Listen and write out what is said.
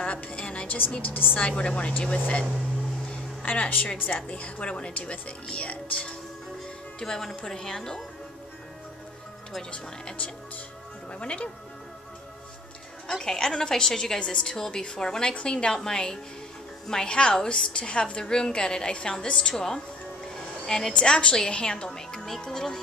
Up, and I just need to decide what I want to do with it. I'm not sure exactly what I want to do with it yet. Do I want to put a handle? Do I just want to etch it? What do I want to do? Okay, I don't know if I showed you guys this tool before. When I cleaned out my house to have the room gutted, I found this tool, and it's actually a handle maker. Make a little